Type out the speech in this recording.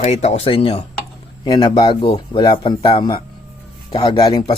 Pakita ko sa inyo. Yan na bago, wala pang tama. Tsaka galing pa.